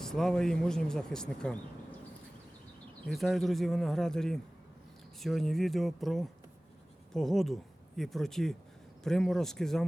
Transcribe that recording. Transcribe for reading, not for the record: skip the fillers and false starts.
Слава її мужнім захисникам! Вітаю, друзі виноградарі! Сьогодні відео про погоду і про ті приморозки.